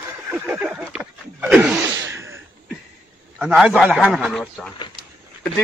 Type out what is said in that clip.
أنا عايزه على حنك.